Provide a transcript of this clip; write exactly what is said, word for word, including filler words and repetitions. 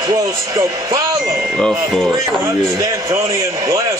Will follow. Oh, A three-run yeah. Stantonian blast.